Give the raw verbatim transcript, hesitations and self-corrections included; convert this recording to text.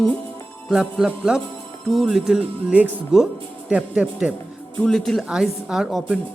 Clap clap clap, two little legs go tap tap tap, two little eyes are open.